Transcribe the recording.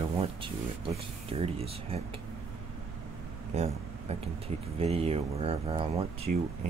I want to. It looks dirty as heck. Yeah, I can take video wherever I want to.